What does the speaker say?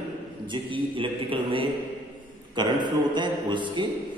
जो कि इलेक्ट्रिकल में करंट फ्लो होता है उसके।